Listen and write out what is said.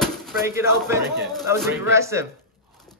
Break it open. Break it. That was aggressive.